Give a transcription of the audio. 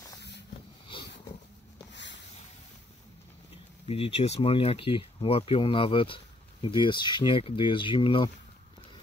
Widzicie, smolniaki łapią nawet gdy jest śnieg, gdy jest zimno.